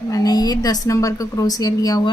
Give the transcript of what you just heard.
मैंने ये 10 नंबर का क्रोशिया लिया हुआ।